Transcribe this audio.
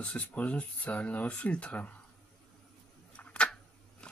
С использованием специального фильтра.